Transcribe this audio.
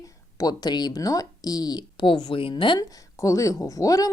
Потрібно і повинен, коли говоримо.